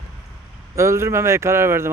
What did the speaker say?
Öldürmemeye karar verdim.